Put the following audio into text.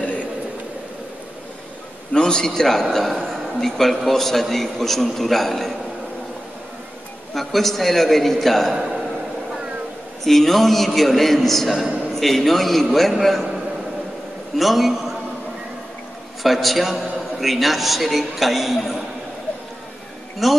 Non si tratta di qualcosa di congiunturale, ma questa è la verità. In ogni violenza e in ogni guerra noi facciamo rinascere Caino. Noi.